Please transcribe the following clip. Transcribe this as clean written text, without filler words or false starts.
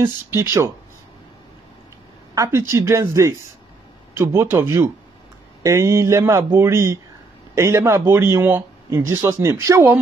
Picture. Happy Children's Day to both of you. Ẹ̀yin lẹ máa borí, ẹ̀yin lẹ máa borí wọn in Jesus' name. Ṣé wọ́n.